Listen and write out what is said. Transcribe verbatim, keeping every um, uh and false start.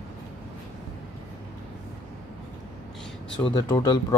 So the total